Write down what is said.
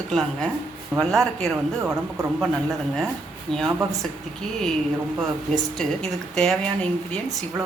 எடுத்துக்கலாங்க. வல்லாரக்கீரை வந்து உடம்புக்கு ரொம்ப நல்லதுங்க. ஞாபக சக்திக்கு ரொம்ப பெஸ்ட்டு. இதுக்கு தேவையான இன்க்ரீடியன்ட்ஸ் இவ்வளோ.